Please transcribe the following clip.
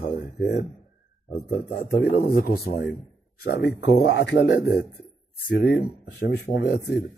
כן? אז תביא לנו איזה כוס מים. עכשיו היא קורעת ללדת, צירים, השם ישמור ויציל.